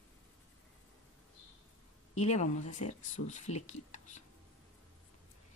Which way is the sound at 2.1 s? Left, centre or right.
Left.